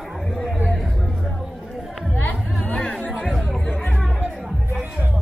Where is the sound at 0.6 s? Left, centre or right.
Centre.